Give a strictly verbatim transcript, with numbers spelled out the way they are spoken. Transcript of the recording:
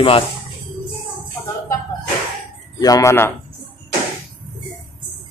Mas. Yang mana?